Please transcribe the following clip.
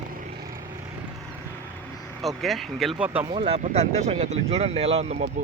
Okay, ఇంకెళ్ళిపోతాము, లేకపోతే అంతే సంగతులు. చూడండి ఎలా ఉంది మబ్బు.